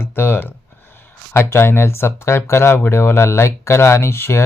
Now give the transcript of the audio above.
तर हा channel subscribe करा, व्हिडिओला लाईक करा आणि शेअर.